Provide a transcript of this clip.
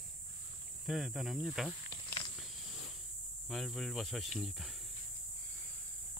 대단합니다. 말불버섯입니다.